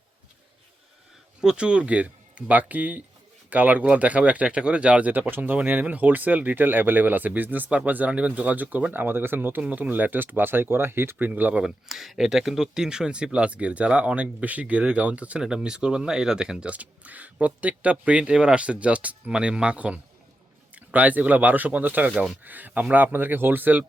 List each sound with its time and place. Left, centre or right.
1.4 s speech: centre
5.2 s speech: right
9.6 s speech: right
11.3 s speech: right
11.6 s speech: centre; by 15.4 s right
15.4 s speech: centre; by 22.1 s right
22.1 s speech: centre
22.4 s speech: right